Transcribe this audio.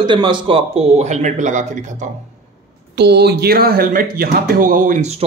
मैं उसको आपको हेलमेट पे लगा के दिखाता हूँ। तो ये रहा हेलमेट, यहाँ पे होगा वो इंस्टॉल।